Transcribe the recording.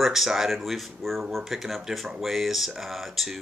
We're excited. We're picking up different ways to